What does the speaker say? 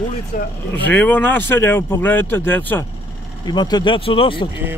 Ulica. Živo naselje, evo pogledajte deca. Imate decu dosta. I